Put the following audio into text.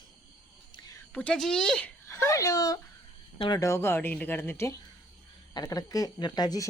പൂച്ചാജി hello. നമ്മുടെ Dogo അവിടെ ഉണ്ട് കിടന്നിട്ട് ഇടക്കിടക്ക് ലൊട്ടാജി.